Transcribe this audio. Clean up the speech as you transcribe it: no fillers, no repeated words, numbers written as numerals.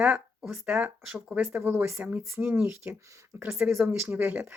Густе шовковисте волосся, міцні нігті, красивий зовнішній вигляд.